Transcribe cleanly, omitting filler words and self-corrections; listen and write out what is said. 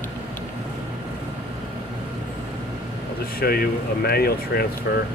I'll just show you a manual transfer.